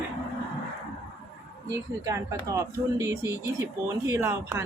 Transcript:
นี่คือการประกอบทุ่น DC 20 โวลต์ที่เราพัน